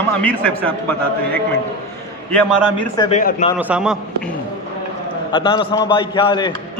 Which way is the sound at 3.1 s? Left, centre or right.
Left.